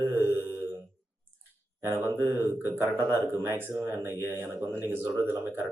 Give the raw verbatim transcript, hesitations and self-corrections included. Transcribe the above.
எனக்கு வந்து கரெக்டாக தான் இருக்குது. மேக்ஸிமம் எனக்கு எனக்கு வந்து நீங்கள் சொல்கிறது எல்லாமே கரெக்ட்.